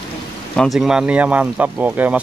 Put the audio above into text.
Mancing mania mantap pokoknya Mas.